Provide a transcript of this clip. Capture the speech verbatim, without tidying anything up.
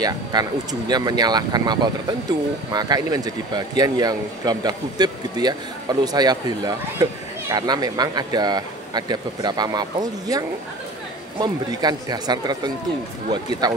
Ya, karena ujungnya menyalahkan mapel tertentu, maka ini menjadi bagian yang dalam tanda kutip gitu ya, perlu saya bela. Karena memang ada ada beberapa mapel yang memberikan dasar tertentu buat kita.